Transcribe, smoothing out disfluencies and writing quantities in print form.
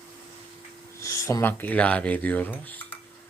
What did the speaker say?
Sumak ilave ediyoruz.